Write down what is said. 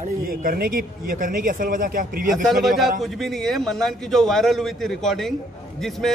ये करने की असल वजह क्या? प्रीवियस असल वजह कुछ भी नहीं है। मन्नान की जो वायरल हुई थी रिकॉर्डिंग, जिसमें।